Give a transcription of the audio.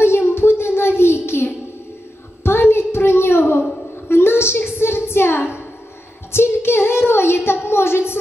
Героєм буде навіки. Пам'ять про нього в наших серцях. Тільки герої так можуть.